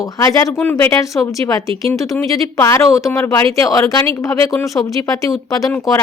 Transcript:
হাজার গুণ বেটার সবজিপাতি। কিন্তু তুমি যদি পারো তোমার বাড়িতে অর্গানিকভাবে কোনো সবজিপাতি উৎপাদন করা।